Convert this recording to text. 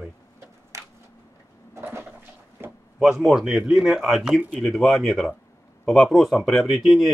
Возможные длины 1 или 2 метра. По вопросам приобретения